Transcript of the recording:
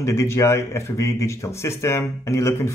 The DJI FPV digital system and you're looking